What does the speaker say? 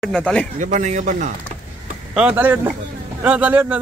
தலை இங்க பண்ண, இங்க பண்ணா. தலை வெட்டினா, தலை வெட்டினா.